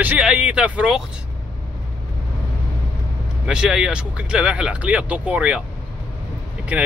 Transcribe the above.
Maci ay tafruxt, maci ay, acku kin tlla darḥ lɛeqliya ddukuriyya. Yemken.